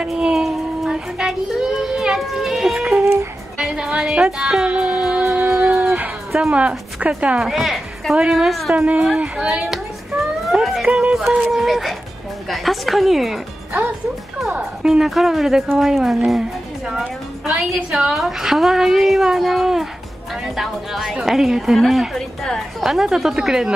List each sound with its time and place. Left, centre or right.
0.1 s a sound: centre
3.5 s music: centre
5.2 s a sound: right
6.5 s a woman's voice: centre
8.7 s a woman's voice: right
9.0 s music: centre
10.5 s a sound: centre
10.9 s music: centre
11.5 s a woman's voice: centre
14.6 s a woman's voice: centre
17.5 s a woman's voice: centre
22.8 s music: centre